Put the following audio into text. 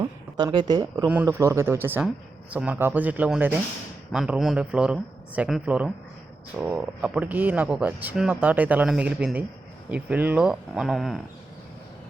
మొత్తానికైతే రూమ్ ఉండే ఫ్లోర్కి అయితే వచ్చేసాం. సో మనకు ఆపోజిట్లో ఉండేది మన రూమ్ ఉండే floor, second floor. So అప్పటికి నాకు ఒక చిన్న థాట్ అయితే అలానే మిగిలిపోయింది. ఈ ఫీల్డ్లో మనం.